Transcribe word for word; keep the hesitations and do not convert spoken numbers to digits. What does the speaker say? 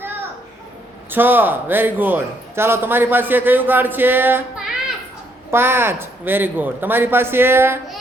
છ. Very good. ચાલો, તમારી પાસે કયું કાર્ડ છે? પાંચ. Very good. તમારી પાસે?